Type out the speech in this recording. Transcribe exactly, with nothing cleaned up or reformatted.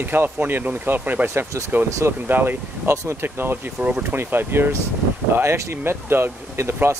In California, Northern California by San Francisco, in the Silicon Valley, also in technology for over twenty-five years. Uh, I actually met Doug in the process.